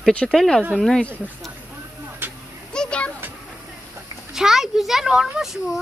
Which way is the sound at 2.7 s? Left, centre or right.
Centre.